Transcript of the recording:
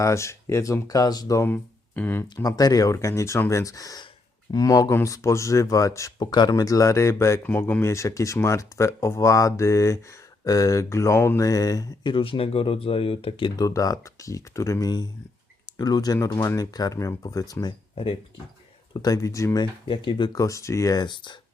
Jedzą każdą materię organiczną, więc mogą spożywać pokarmy dla rybek, mogą jeść jakieś martwe owady, glony i różnego rodzaju takie dodatki, którymi ludzie normalnie karmią, powiedzmy, rybki. Tutaj widzimy, jakiej wielkości jest.